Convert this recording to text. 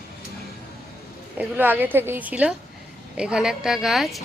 এগুলো আগে থেকেই ছিল। এখানে একটা গাছ।